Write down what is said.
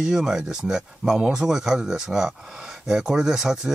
枚ですね。まあ、ものすごい数ですが、これで撮影。